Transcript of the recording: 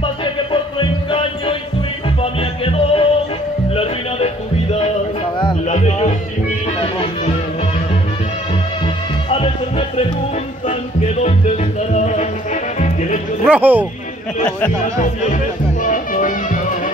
Así que por tu engaño y tu infamia quedó la ruina de tu vida, la de ellos y mía. A veces me preguntan que dónde estarás. Rojo.